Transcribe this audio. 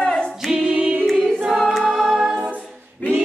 Jesus.